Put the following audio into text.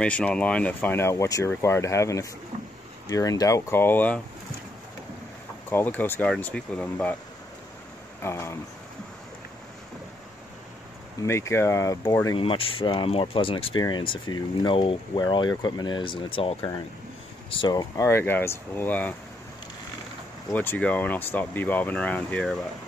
Information online to find out what you're required to have, and if you're in doubt, call the Coast Guard and speak with them. But make boarding much more pleasant experience if you know where all your equipment is and it's all current. So, all right, guys, we'll let you go, and I'll stop bebopping around here. But